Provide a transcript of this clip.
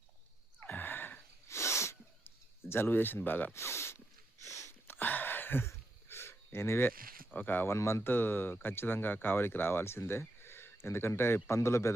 జలుబు చేసింది బాగా. ఎనీవే ఒక 1 మంత్ ఖచ్చితంగా కావలికి రావాల్సిందే, ఎందుకంటే పందుల.